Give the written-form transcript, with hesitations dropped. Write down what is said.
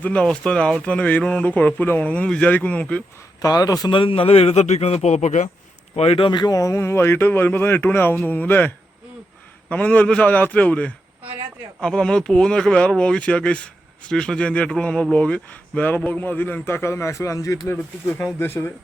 ഇതിന്റെ അവസ്ഥ രാവിലെ തന്നെ വെയിലുള്ളതുകൊണ്ട് കുഴപ്പമില്ല, ഉണങ്ങുമെന്ന് വിചാരിക്കുന്നു. നമുക്ക് താഴെ ഡ്രസ്സ് എന്തായാലും നല്ല വെയിലത്തിട്ടിരിക്കുന്നത് പുതപ്പൊക്കെ. വൈകിട്ട് നമുക്ക് ഉണങ്ങും. വൈകിട്ട് വരുമ്പോൾ തന്നെ 8 മണി ആവും തോന്നുന്നു അല്ലേ? നമ്മളിന്ന് വരുമ്പോൾ രാത്രി ആവൂലേ? അപ്പോൾ നമ്മൾ പോകുന്നതൊക്കെ വേറെ ബ്ലോഗ് ചെയ്യാം ഗൈസ്. ശ്രീകൃഷ്ണ ജയന്തി ആയിട്ടുള്ള നമ്മുടെ ബ്ലോഗ് വേറെ ബ്ലോഗ് അതിൽ ലെങ്ത് ആക്കാതെ മാക്സിമം 5 മിനിറ്റിൽ എടുത്ത് തീർക്കാൻ ഉദ്ദേശിച്ചത്.